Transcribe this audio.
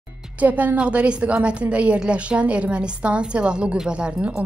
Cəbhənin Ağdərə istiqamətində yerləşən Ermənistan Silahlı Qüvvələrinin